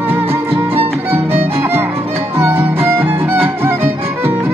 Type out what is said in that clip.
(no speech)